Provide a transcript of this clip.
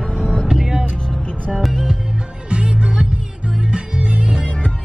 Sakit sa.